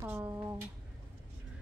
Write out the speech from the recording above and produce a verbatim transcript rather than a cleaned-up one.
Oh.